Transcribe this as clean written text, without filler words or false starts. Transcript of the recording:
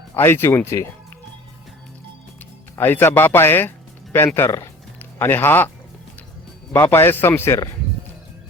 आईची उंची. आईचा बाप आहे पॅन्थर आणि हा बाप आहे समशेर.